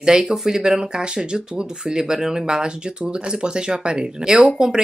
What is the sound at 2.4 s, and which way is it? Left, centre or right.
Speech, right.